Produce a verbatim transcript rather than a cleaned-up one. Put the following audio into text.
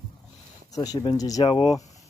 Co się będzie działo.